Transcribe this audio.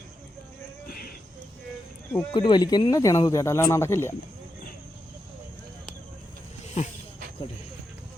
ഉക്കിട്ട് വലിക്കുന്ന ചെയ്യണം സുധിയേട്ടാ, അല്ലാതെ നടക്കില്ല.